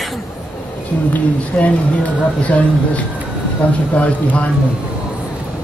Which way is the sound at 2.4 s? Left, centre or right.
Left.